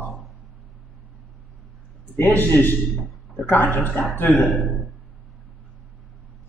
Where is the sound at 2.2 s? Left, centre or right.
Left.